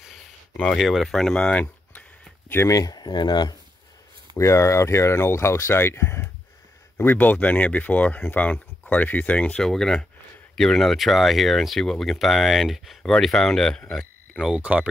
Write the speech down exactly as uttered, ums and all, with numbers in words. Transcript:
I'm out here with a friend of mine, Jimmy, and uh, we are out here at an old house site. We've both been here before and found quite a few things, so we're gonna give it another try here and see what we can find. I've already found a, a an old copper.